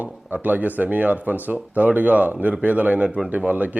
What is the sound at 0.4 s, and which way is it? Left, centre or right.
Speech, right.